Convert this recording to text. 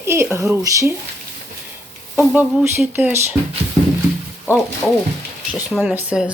І груші у бабусі теж. О, щось в мене все.